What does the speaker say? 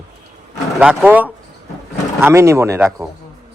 রাখো, আমি নিব না, রাখো।